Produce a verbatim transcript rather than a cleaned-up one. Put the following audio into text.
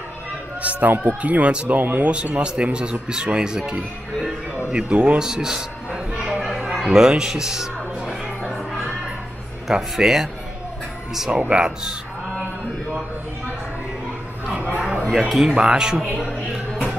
Está um pouquinho antes do almoço, nós temos as opções aqui de doces, lanches, café e salgados. E aqui embaixo